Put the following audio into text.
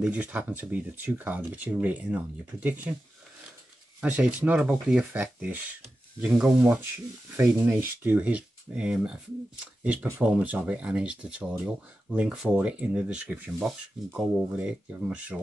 They just happen to be the two cards which are written on your prediction. I say it's not about the effect, this. You can go and watch Fading Ace do his performance of it and his tutorial. Link for it in the description box. You can go over there, give him a sub.